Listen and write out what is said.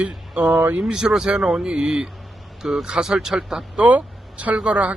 임시로 세워놓은 이 그 가설철탑도 철거를.